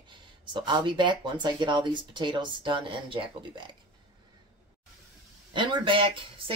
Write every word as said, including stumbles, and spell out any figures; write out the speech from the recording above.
So I'll be back once I get all these potatoes done, and Jack will be back. And we're back. Say